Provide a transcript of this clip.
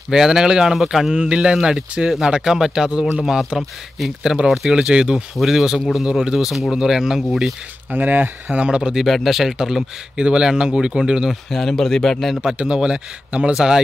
വേദനകൾ കാണുമ്പോൾ കണ്ടില്ല എന്നടിച്ച് നടക്കാൻ പറ്റാത്തത് കൊണ്ട് മാത്രം ഇത്തരം പ്രവർത്തികൾ ചെയ്തു. ഒരു ദിവസം കൂടുന്തോറും ഒരു ദിവസം കൂടുന്തോറും എണ്ണം കൂടി. അങ്ങനെ നമ്മുടെ പ്രദീപേട്ടന്റെ ഷെൽട്ടറിലും ഇതുപോലെ എണ്ണം കൂടിക്കൊണ്ടിരുന്നു. ഞാനും പ്രദീപേട്ടനെ പറ്റുന്ന പോലെ നമ്മൾ സഹായിക്കും.